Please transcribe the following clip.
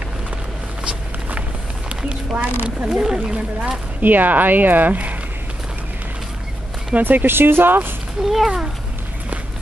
Each flag means something different. You remember that? Yeah, you want to take your shoes off? Yeah.